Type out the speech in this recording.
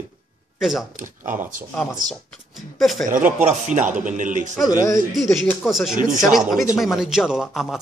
Esatto. Amazon. Amazzoc. Perfetto. Era troppo raffinato pennellessa. Allora, diteci che cosa ci pensate. Avete mai maneggiato la